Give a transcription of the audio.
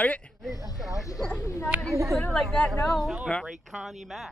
Not you put it like that, no. Celebrate Connie Mack.